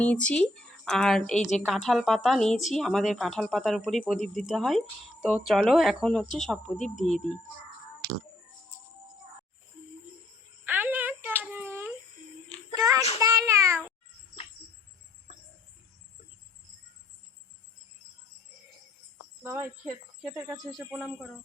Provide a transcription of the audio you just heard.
নিয়েছি, আর এই যে কাঁঠাল পাতা নিয়েছি, আমাদের কাঁঠাল পাতার উপরেই প্রদীপ দিতে হয়। তো চলো এখন হচ্ছে সব প্রদীপ দিয়ে দিই। বাবাই, ক্ষেতের কাছে এসে প্রণাম করো।